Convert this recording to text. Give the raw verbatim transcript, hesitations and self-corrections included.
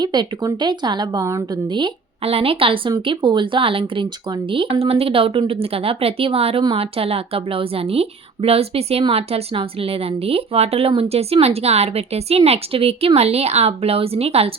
పెట్టుకుంటే చాలా బాగుంటుంది. అలానే కలసంకి పువ్వులతో అలంకరించుకోండి. కొంతమందికి డౌట్ ఉంటుంది కదా, ప్రతి వారం మార్చాలా అక్క బ్లౌజ్ అని. బ్లౌజ్ పీస్ ఏం మార్చాల్సిన అవసరం లేదండి. వాటర్లో ముంచేసి మంచిగా ఆరబెట్టేసి నెక్స్ట్ వీక్కి మళ్ళీ ఆ బ్లౌజ్ని కలసం.